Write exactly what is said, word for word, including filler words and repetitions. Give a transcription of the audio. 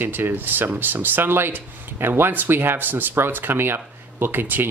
Into some, some sunlight. And once we have some sprouts coming up, we'll continue.